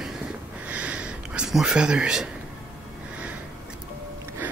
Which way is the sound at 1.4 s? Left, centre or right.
Centre.